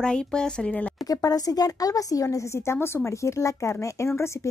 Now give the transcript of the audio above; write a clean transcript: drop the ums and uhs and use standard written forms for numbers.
Por ahí pueda salir el aire. Porque para sellar al vacío necesitamos sumergir la carne en un recipiente.